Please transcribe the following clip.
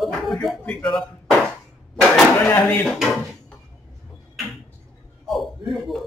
Puxa o fio pra lá. Antônio Arlindo. Ao vivo.